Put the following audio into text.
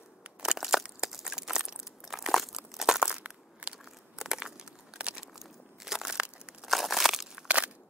(no speech)